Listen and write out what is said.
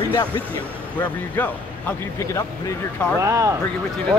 Bring that with you wherever you go. How can you pick it up, put it in your car, bring it with you to the